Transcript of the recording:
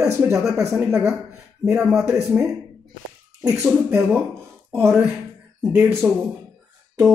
इसमें ज़्यादा पैसा नहीं लगा, मेरा मात्र इसमें 190 वो और 150 वो। तो।